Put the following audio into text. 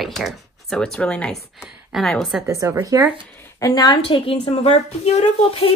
Right here. So it's really nice. And I will set this over here. And now I'm taking some of our beautiful paper.